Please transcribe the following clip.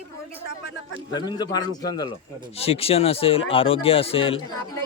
जमीनचं फार नुकसान झालं. शिक्षण असेल, आरोग्य असेल.